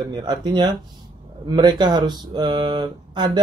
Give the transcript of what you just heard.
Artinya mereka harus ada.